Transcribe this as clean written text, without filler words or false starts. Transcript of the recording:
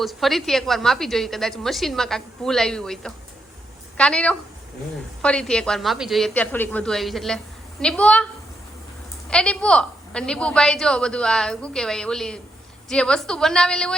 ફરીથી એકવાર માપી જોઈએ, કદાચ મશીનમાં કાંઈક ભૂલ આવી હોય તો. કા નહીં રહો? ફરીથી એકવાર માપી જોઈએ. અત્યારે થોડીક વધુ આવી છે એટલે. નીબો, એ નીબો, અને નીબુભાઈ જો બધું આ શું કહેવાય, ઓલી જે વસ્તુ બનાવેલી હોય.